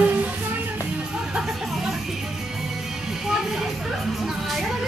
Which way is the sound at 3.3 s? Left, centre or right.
Centre.